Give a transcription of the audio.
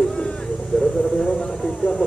00 071は。